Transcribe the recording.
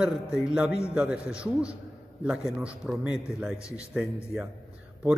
Muerte y la vida de Jesús la que nos promete la existencia. Por